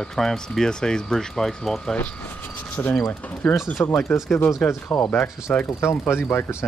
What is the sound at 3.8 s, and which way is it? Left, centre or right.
Speech, left.